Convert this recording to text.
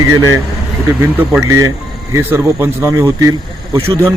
गेले, कुठे भिंत पडली आहे, हे सर्व पंचनामे होतील. पशुधन.